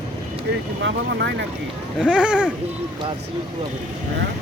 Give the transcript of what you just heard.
এই কি মা বাবা নাই নাকি? হ্যাঁ।